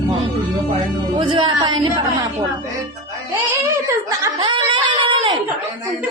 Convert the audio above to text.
उजव्या पायाने. उजव्या पायाने मापोल. नाही, नाही, नाही, नाही.